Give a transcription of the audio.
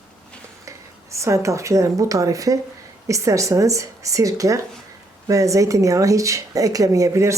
Sayın takipçilerim, bu tarifi isterseniz sirke ve zeytinyağı hiç eklemeyebilirsiniz.